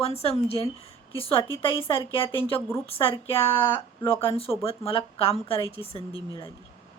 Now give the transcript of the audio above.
समजेन की स्वातीताईसारख्या, त्यांच्या ग्रुपसारख्या लोकांसोबत मला काम करायची संधी मिळाली.